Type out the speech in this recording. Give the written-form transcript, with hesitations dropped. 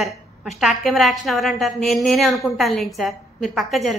మా start camera action ఎవరంటారు? నేనే అనుకుంటానులేండి sir, మీరు పక్క జరగండి.